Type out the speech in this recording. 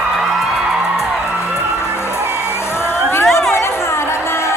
วิดีโอด้วยนะคะด้านหน้า